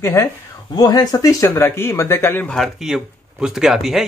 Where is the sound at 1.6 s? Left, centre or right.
Left.